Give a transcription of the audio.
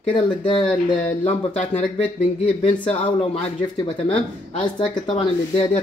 كده اللمبة بتاعتنا ركبت. بنجيب بنسه أو لو معاك جفت يبقى تمام. عايز تتأكد طبعا اللدايه ديت.